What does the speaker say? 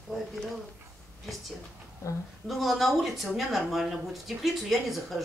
Пообирала листья. Думала, на улице у меня нормально будет, в теплицу я не захожу.